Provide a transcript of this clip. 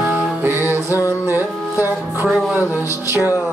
Isn't it that Cruella's job?